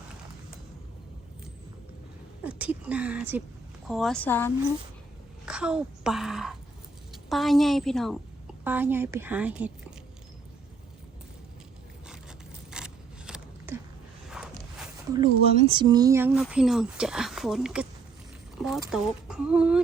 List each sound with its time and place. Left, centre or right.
2.4 s speech: centre
5.5 s a woman's voice: centre
12.7 s a sound: centre
15.1 s speech: centre
18.5 s a sound: centre
18.9 s speech: centre